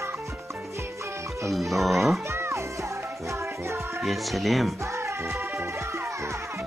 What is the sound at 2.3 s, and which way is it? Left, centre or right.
Music, right.